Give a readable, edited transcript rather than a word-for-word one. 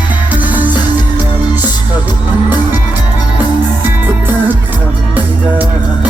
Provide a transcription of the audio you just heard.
남처럼 부탁합니다.